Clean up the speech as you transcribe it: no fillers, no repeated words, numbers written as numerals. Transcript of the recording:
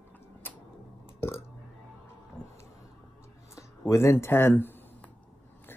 Within 10.